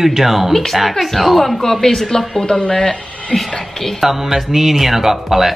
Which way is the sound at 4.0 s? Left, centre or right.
Centre.